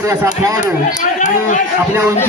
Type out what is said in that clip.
असा खेळाडू आणि आपल्या उंची.